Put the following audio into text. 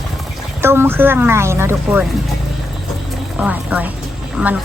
ต้มเครื่องในเนาะทุกคน โอ้ยโอ้ยมัน